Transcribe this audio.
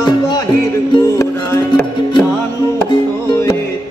বাহির ঘোরায় মানুষ হয়ে।